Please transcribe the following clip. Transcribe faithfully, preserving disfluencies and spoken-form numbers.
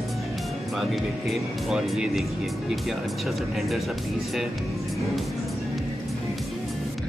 आगे लेके, और ये देखिए ये क्या अच्छा सा टेंडर सा पीस है।